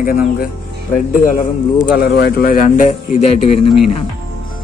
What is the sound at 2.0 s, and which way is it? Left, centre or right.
A man's voice, left.